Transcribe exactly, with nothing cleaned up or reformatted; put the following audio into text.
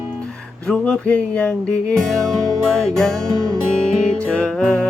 รู้เพียงอย่างเดียวว่ายังมีเธอ